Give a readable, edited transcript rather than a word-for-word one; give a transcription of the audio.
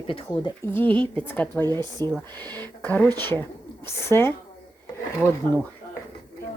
Підходить, єгипетська твоя сила. Коротше, все в одну.